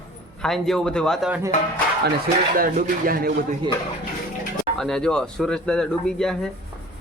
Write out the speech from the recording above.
હાઈન જેવું બધું વાતાવરણ છે અને સુરજ દાદા ડૂબી ગયા છે ને એવું બધું છે. અને જો સુરજ દાદા ડૂબી ગયા છે.